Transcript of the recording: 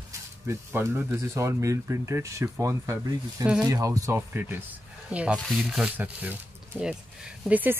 With pallu, this is all mill printed chiffon fabric. You can see how soft it is. Yes. आप feel कर सकते हो। Yes, this is.